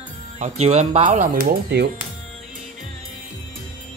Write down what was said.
Hồi chiều em báo là 14 triệu.